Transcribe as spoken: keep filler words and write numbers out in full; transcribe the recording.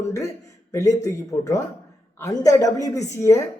கொன்று வெளியே தூக்கி போட்டுரும். அந்த டபிள்யூபிசியை.